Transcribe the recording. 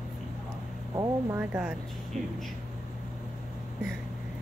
Feet high. Oh my God. It's huge.